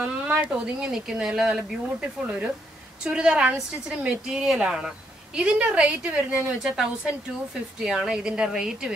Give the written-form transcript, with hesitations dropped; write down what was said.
നന്നായിട്ട് ഒതുങ്ങി നിൽക്കുന്ന നല്ല ബ്യൂട്ടിഫുൾ ഒരു ചുരിദാർ അൺസ്റ്റിച്ച്ഡ് മെറ്റീരിയൽ ആണ്. ഇതിന്റെ റേറ്റ് വരുന്നതെന്ന് വെച്ചാൽ 1250 ആണ് ഇതിന്റെ റേറ്റ്.